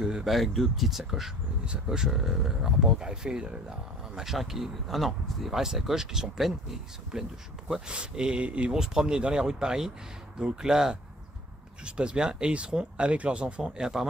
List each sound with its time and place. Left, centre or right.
0.0 s speech: centre
8.7 s speech: centre
13.6 s speech: centre